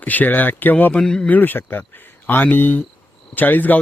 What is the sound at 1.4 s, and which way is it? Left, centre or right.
A man's voice, left.